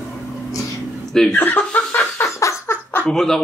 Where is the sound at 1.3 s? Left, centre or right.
Left.